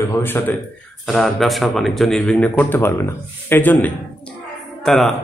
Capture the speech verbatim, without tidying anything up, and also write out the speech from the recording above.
ভবিষ্যতে তারা আর ব্যবসা বাণিজ্য নির্বিঘ্নে করতে পারবে না। এই জন্যে তারা।